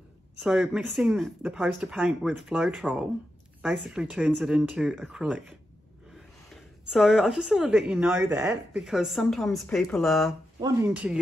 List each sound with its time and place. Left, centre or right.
0.4 s a woman's voice: centre
6.5 s a woman's voice: centre